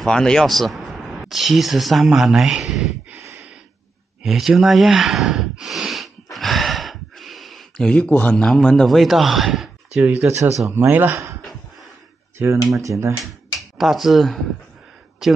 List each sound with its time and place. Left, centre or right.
0.0 s speech: centre
3.2 s a sound: right
4.2 s a sound: centre
6.3 s gasp: centre; by 8.5 s left
8.5 s speech: centre
10.1 s speech: right
12.4 s speech: right
12.7 s speech: right
13.7 s speech: centre